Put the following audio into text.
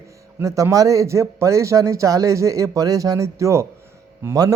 અને તમારે જે પરેશાની ચાલે છે એ પરેશાની ત્યો મન.